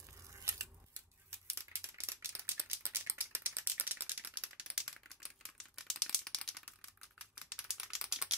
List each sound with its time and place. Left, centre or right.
0.3 s scissors: right
1.3 s a sound: right; by 4.9 s centre
5.8 s rattle: centre
7.3 s computer keyboard: centre